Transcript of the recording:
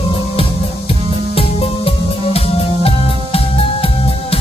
(no speech)